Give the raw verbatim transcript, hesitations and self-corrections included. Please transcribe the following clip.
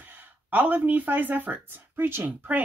All of Nephi's efforts, preaching, praying,